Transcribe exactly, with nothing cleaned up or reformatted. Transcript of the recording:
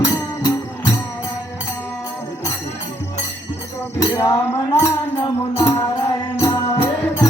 Brahmana Namo Narayana.